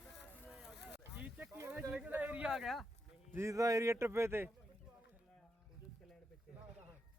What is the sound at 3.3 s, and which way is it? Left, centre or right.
Speech, right.